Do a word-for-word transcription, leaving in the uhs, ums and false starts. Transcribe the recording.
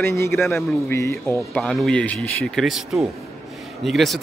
Nikde nemluví o Pánu Ježíši Kristu. Nikde se